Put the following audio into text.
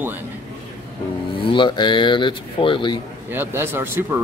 And it's foily. Yep, that's our super